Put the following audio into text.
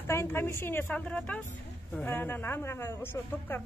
Атайын помещение салдырып атабыз. Анан аны ошо топка.